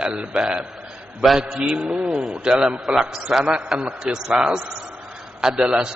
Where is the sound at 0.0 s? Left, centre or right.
Centre.